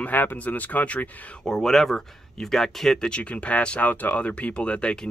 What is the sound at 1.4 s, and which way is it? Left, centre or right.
Speech, centre.